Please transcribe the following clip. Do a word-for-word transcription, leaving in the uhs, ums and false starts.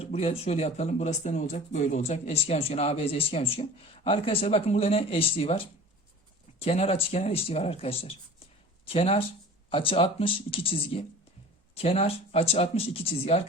Buraya şöyle yapalım. Burası da ne olacak? Böyle olacak. Eşkenar üçgen, A B C eşkenar üçgen. Arkadaşlar bakın burada ne eşliği var? Kenar açı kenar eşliği var arkadaşlar. Kenar açı altmış iki çizgi. Kenar açı altmış iki çizgi.